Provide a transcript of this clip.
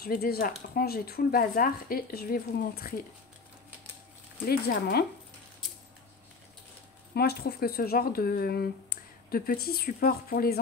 Je vais déjà ranger tout le bazar et je vais vous montrer les diamants. Moi, je trouve que ce genre de petits supports pour les